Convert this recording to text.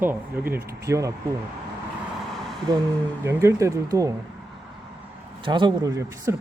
여기는 이렇게 비워놨고, 이런 연결대들도 자석으로 이렇게 피스를.